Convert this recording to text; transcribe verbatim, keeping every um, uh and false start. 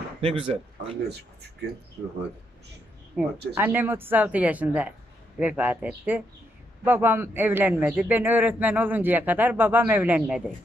Ne güzel. Annesi küçükken vefat etmiş. Evet. Annem otuz altı yaşında vefat etti. Babam evlenmedi. Ben öğretmen oluncaya kadar babam evlenmedi.